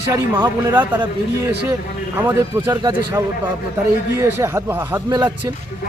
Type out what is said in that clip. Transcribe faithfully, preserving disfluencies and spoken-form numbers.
সারি মা বোনেরা তারা বেরিয়ে এসে আমাদের প্রচার কাজে তারা এগিয়ে এসে হাত হাত মেলাচ্ছেন।